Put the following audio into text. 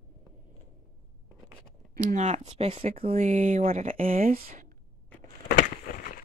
And that's basically what it is.